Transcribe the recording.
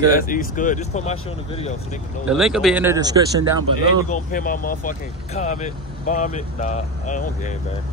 That's E Scud. Just put my shit on the video so they can know. The link will be in the description down below. And you gonna pin my motherfucking comment, bomb it. Nah, I don't game, man.